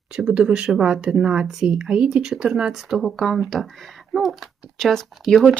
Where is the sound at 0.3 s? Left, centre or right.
Centre.